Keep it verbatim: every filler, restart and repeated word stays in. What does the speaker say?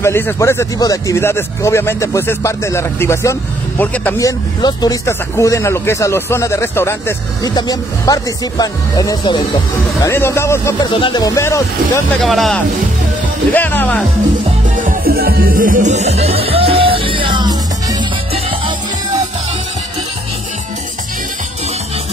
Felices por este tipo de actividades, obviamente pues es parte de la reactivación, porque también los turistas acuden a lo que es a la zona de restaurantes y también participan en este evento. También andamos con personal de bomberos. ¿Qué onda, camarada? Y vean nada más.